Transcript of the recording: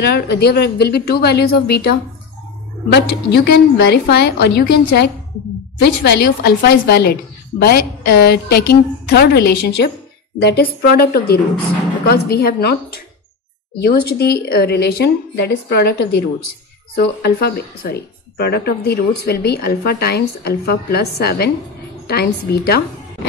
There will be two values of beta, but you can verify or you can check which value of alpha is valid by taking third relationship, that is product of the roots, because we have not used the relation, that is product of the roots. So product of the roots will be alpha times alpha plus 7 times beta.